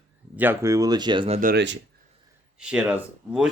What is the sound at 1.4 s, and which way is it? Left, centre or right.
Speech, right.